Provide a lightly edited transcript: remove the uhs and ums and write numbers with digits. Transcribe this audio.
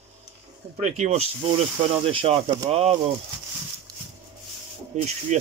Comprei aqui umas cebolas para não deixar acabar. Vou escolhi.